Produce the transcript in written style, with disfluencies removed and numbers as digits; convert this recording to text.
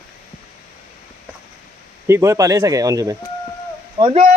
C গৈ পালেই চাগে অঞ্জুমে। অঞ্জু।